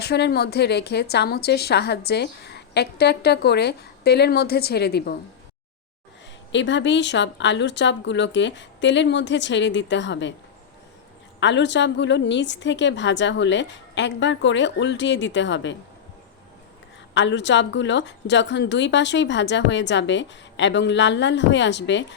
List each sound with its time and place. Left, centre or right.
0.0 s a woman's voice: left
6.5 s a woman's voice: left
11.3 s a woman's voice: left
17.2 s a woman's voice: left